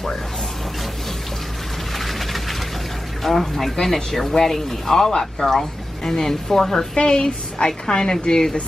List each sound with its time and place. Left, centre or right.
2.0 s a sound: centre
3.3 s speech: centre
7.0 s a woman's voice: left
8.1 s a woman's voice: left